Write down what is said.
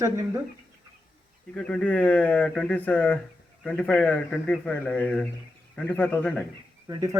Sir, ನಿಮ್ಮದು? ಈಗ 25,000 ಆಗಿದೆ. 25.